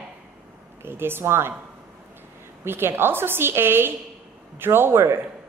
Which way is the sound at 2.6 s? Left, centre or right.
Right.